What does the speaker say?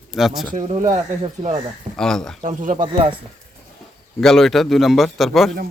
আচ্ছা। মাংসের গরু হলে আর একটা হিসাব ছিল আলাদা। আলাদা। চামচা পাতলা আছে। গেল এটা 2 নাম্বার। তারপর?